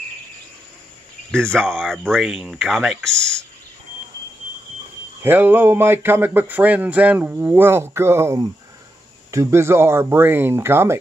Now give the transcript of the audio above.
Bizarre Brain Comics. Hello, my comic book friends, and welcome to Bizarre Brain Comics.